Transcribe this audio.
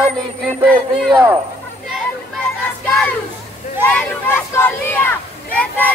Την παιδεία. Θέλουμε δασκάλους, θέλουμε σχολεία, δεν.